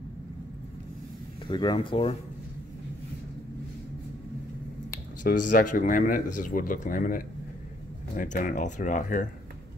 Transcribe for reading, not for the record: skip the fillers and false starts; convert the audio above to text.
To the ground floor. So this is actually laminate. This is wood look laminate. And they've done it all throughout here.